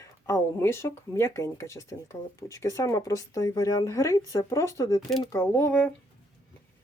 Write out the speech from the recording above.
А у мишок м'якенька частинка липучки. Саме простий варіант гри — це просто дитинка ловить.